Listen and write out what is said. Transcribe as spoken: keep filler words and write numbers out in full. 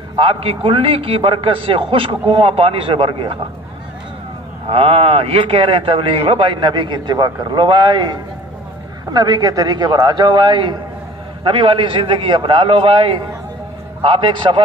आपकी कुल्ली की बरकत से खुश्क कुआं पानी से भर गया। हाँ, ये कह रहे हैं तबलीग में, भाई नबी की इत्तिबा कर लो भाई, नबी के तरीके पर आ जाओ भाई, नबी वाली जिंदगी अपना लो भाई। आप एक सफर।